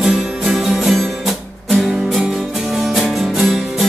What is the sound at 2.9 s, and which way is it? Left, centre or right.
Music, centre.